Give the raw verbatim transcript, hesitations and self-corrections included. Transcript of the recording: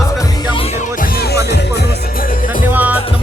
विद्या मंदिर व junior college, Palus. धन्यवाद.